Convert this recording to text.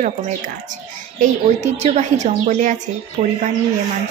রকমের গাছ। এই ঐতিহ্যবাহী জঙ্গলে আছে পরিবার নিয়ে মানুষ।